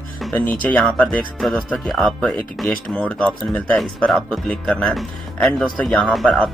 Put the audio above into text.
तो नीचे यहाँ पर देख सकते हो दोस्तों कि आपको एक गेस्ट मोड का ऑप्शन मिलता है, इस पर आपको क्लिक करना है। एंड दोस्तों यहाँ पर आप